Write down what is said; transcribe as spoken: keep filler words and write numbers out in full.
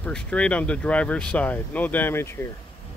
Straight on the driver's side, no damage here.